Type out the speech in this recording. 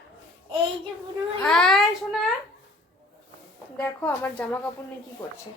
এই যে বুড়ো। আয় সোনা, দেখো আমার জামা কাপড় নিয়ে কি করছে।